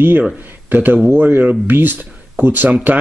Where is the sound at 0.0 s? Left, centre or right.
Right.